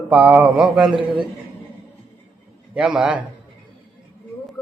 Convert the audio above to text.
பாவமாக உட்காந்துருக்குது. ஏம்மா?